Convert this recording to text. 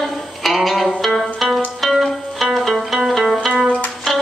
(no speech)